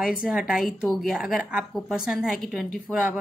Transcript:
Oil से हटाई तो गया। अगर आपको पसंद है कि 24 आवर।